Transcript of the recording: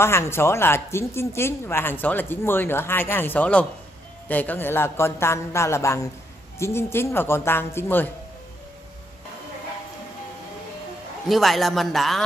Có hằng số là 999 và hằng số là 90 nữa, hai cái hằng số luôn. Thì có nghĩa là constant ta là bằng 999 và constant 90. Như vậy là mình đã.